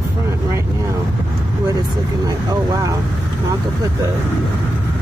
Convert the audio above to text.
Front right now, what it's looking like. Oh wow, my uncle put the